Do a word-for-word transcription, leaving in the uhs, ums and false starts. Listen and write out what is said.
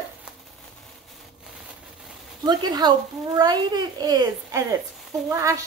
Look at how bright it is, and it's flashing.